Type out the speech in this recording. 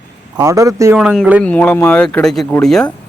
அடர் தீவனங்களின் மூலமாக கிடைக்கக்கூடிய.